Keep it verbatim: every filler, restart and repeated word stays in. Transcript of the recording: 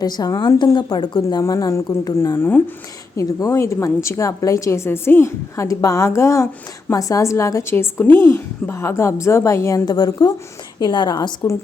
ప్రశాంతంగా పడుకుందామని అనుకుంటున్నాను. ఇదిగో ఇది మంచిగా అప్లై చేసేసి అది బాగా మసాజ్ లాగా చేసుకుని బాగా అబ్జర్వ్ అయ్యేంత వరకు ఇలా రాసుకుంటూ.